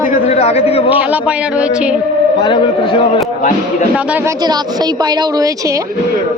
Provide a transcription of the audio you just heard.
খেলা পায়রা রয়েছে। দাদার কাছে রাজশাহী পায়রাও রয়েছে।